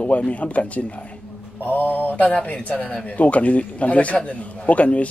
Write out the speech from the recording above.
外面，他不敢进来。哦，但他陪你站在那边。我感觉他在看着你嘛。我感觉。